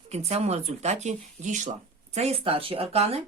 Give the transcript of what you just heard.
В кінцевому результаті дійшла. Це є старші аркани.